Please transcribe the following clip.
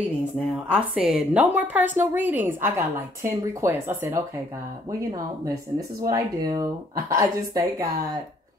Readings now. I said, no more personal readings. I got like 10 requests. I said, okay, God. Well, you know, listen, this is what I do. I just thank God.